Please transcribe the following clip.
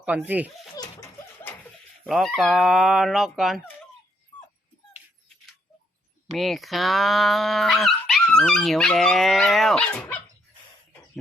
ก่อนสิ รอก่อน รอก่อน แม่คะ หนูหิวแล้ว